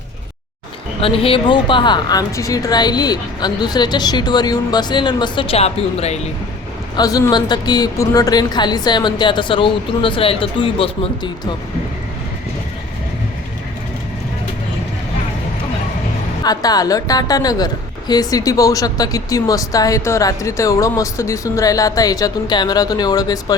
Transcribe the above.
आणि हे भाऊ पहा, आमची सीट राहिली आणि दुसऱ्याच्या सीटवर येऊन बसले आणि मस्त चहा पिऊन राहिले. अजून म्हणतात की पूर्ण ट्रेन खालीच आहे म्हणते, आता सर्व उतरूनच राहील तर तूही बस म्हणते इथं. आता आलं टाटानगर. हे सिटी पाहू शकता किती मस्त आहे. तर रात्री तर एवढं मस्त दिसून राहिलं. आता याच्यातून कॅमेरातून एवढं काही स्पष्ट.